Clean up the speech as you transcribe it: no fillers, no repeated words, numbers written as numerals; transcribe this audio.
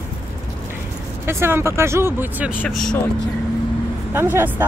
Сейчас я вам покажу, вы будете вообще в шоке. Там же осталось.